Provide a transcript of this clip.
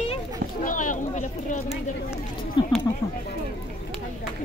Ayağımı belə fırladım.